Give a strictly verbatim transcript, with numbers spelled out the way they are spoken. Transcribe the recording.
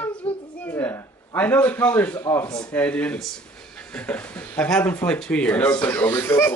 Yeah. I know the color's awful, okay, dude? It's, I've had them for like two years. I know it's like overkill, but.